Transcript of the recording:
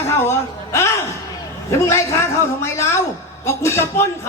เข้าเหรอ เออ แล้วมึงไล่ข้าเข้าทำไมเรา ก็กูจะปล้นเข